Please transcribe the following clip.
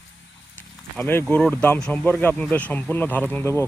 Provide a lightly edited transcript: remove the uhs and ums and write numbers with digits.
আমি এই গরুর দাম সম্পর্কে আপনাদের সম্পূর্ণ ধারণা দেবো।